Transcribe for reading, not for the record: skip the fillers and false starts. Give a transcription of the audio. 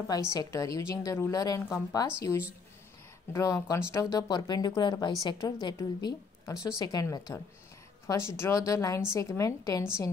Bisector using the ruler and compass. Construct the perpendicular bisector. That will be also second method. First draw the line segment 10 cm.